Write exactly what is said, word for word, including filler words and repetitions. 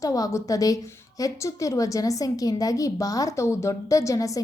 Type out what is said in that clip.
ವಾಗುತ್ತದೆ. ಹೆಚ್ಚುತ್ತಿರುವ ಜನಸಂಖ್ಯೆಯಿಂದಾಗಿ ಭಾರತವು ದೊಡ್ಡ ಜನಸಂಖ್ಯೆ.